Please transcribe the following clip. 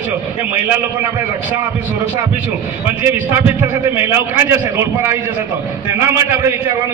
કે મહિલા લોકોને આપણે રક્ષણ આપી, સુરક્ષા આપીશું, પણ જે વિસ્થાપિત થશે તે મહિલાઓ ક્યાં જશે? રોડ પર આવી જશે. તો તેના માટે આપણે વિચારવાનું.